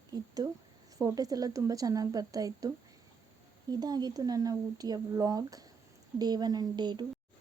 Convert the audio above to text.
ಇತ್ತು. ಫೋಟೋಸ್ ಎಲ್ಲ ತುಂಬ ಚೆನ್ನಾಗಿ ಬರ್ತಾಯಿತ್ತು. ಇದಾಗಿತ್ತು ನನ್ನ ಊಟಿಯ vlog, day 1 and day 2.